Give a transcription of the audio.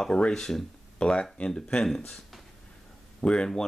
Operation Black Independence. We're in one